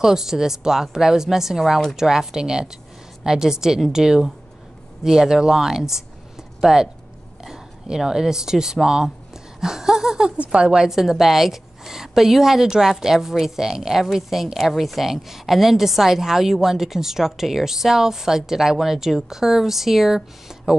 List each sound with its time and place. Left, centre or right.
0.0 s a woman's voice: centre
10.3 s a woman's voice: right
10.9 s a woman's voice: centre